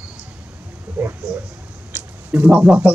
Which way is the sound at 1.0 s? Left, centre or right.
Right.